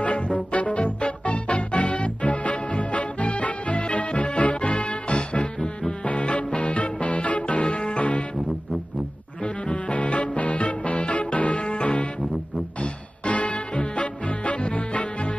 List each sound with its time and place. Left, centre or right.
0.0 s music: left
6.0 s music: left
8.0 s music: left
9.4 s music: left
11.5 s music: left
13.2 s music: left